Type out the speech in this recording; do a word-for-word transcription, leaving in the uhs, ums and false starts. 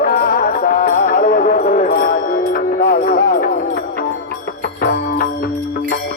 टाळ वाजवा सगळे. टाळ, टाळ.